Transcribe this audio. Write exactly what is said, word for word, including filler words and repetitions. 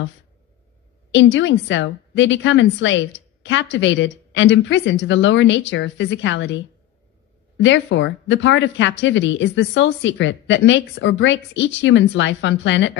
In doing so, they become enslaved, captivated, and imprisoned to the lower nature of physicality. Therefore, the part of captivity is the sole secret that makes or breaks each human's life on planet